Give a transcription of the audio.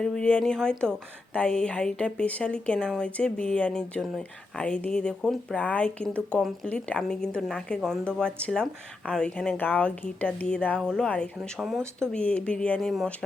বিরিয়ানি হয় তো, তাই এই হাঁড়িটা স্পেশালি কেনা হয়েছে বিরিয়ানির জন্যই। আর এইদিকে দেখুন প্রায় কিন্তু কমপ্লিট, আমি কিন্তু নাকে গন্ধ পাচ্ছিলাম। আর ওইখানে গাওয়া ঘিটা দিয়ে দেওয়া হলো। আর এখানে সমস্ত বিরিয়ানির মশলা।